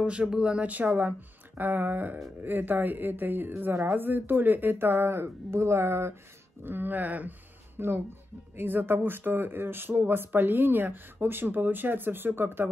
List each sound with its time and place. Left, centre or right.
0.0 s speech: centre; by 6.1 s right
6.6 s speech: right